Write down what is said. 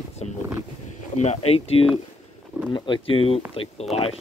Summer League. I mean, I do the live.